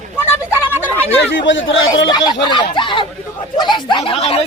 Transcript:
কোনো বিচার আমাদের হয় না। পুলিশ।